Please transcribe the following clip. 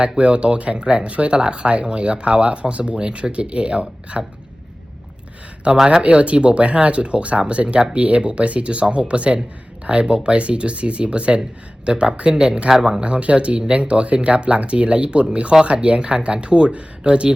บล็กเวลโตแข็งแกร่งช่วยตลาดคลายกังวลกับภาวะฟองสบู่ในธุรกิจ AL ครับ ต่อมาครับ AOT บวกไป 5.63%ครับ BA บวกไป 4.26%ไทยบวกไป 4.44%โดยปรับขึ้นเด่นคาดหวังนักท่องเที่ยวจีนเร่งตัวขึ้นครับ หลังจีนและญี่ปุ่นมีข้อขัดแย้งทางการทูต โดยจีน